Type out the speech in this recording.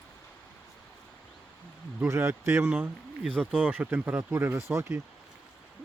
Дуже активно, із-за того, що температури високі.